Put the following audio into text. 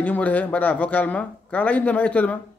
Numéro he, mbaɗa vocal ma, kala innde ma, yettoode ma.